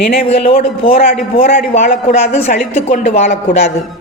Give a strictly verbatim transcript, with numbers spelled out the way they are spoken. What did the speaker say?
நினைவுகளோடு போராடி போராடி வாழக்கூடாது, சலித்து கொண்டு வாழக்கூடாது.